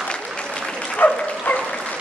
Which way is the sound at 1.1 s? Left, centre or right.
Left.